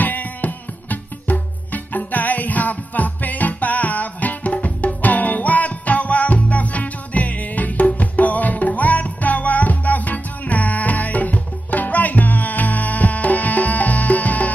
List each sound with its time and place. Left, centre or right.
0.0 s music: left